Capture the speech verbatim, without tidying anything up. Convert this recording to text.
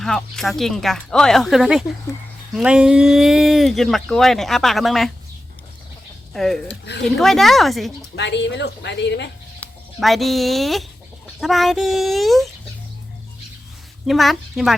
เฮาสาวกิ่งกะโอ้ยเอาขึ้นมาพี่ นี่กินหมักกล้วยนี่อ้าปากกันบ้างนะ เออ กินกล้วยเด้อว่าสิ บายดีไหมลูกบายดีไหม บายดี สบายดี ยิ้มหวานยิ้มหวาน.